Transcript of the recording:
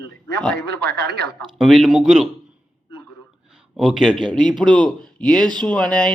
మేము బైబిల్ ప్రకారం వెళ్తాం. వీళ్ళు ముగ్గురు. ముగ్గురు. ఓకే. ఇప్పుడు యేసు అనే ఆయన.